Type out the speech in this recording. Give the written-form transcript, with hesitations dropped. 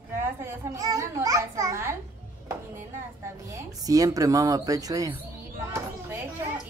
Gracias a Dios a mi nena no le hace mal. Mi nena está bien. Siempre mama pecho ella. Sí, mama su pecho.